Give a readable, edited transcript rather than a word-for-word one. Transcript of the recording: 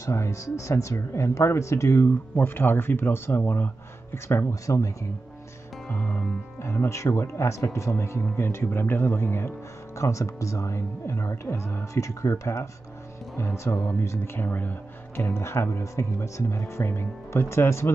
Size sensor, and part of it's to do more photography, but also I want to experiment with filmmaking. And I'm not sure what aspect of filmmaking I'm going to get into, but I'm definitely looking at concept design and art as a future career path. And so I'm using the camera to get into the habit of thinking about cinematic framing. But some of